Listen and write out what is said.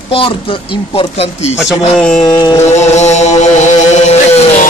Sport importantissimo. Facciamo.